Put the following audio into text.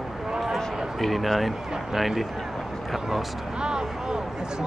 89, 90 at most.